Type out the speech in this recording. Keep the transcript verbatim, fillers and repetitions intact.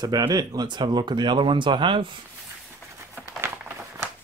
That's about it. Let's have a look at the other ones I have.